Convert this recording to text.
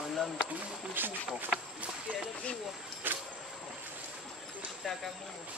ឡើងគូគូគូគេលើគូតាកាមូ។